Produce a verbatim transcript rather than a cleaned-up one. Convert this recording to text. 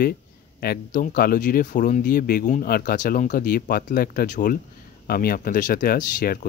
একদম কালো জিরে ফোড়ন দিয়ে বেগুন আর কাঁচা লঙ্কা দিয়ে পাতলা একটা ঝোল আমি আপনাদের সাথে আজ শেয়ার করছি।